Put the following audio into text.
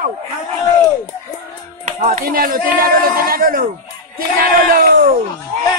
Oh, tina dulu, tina dulu, tina dulu. Tina dulu.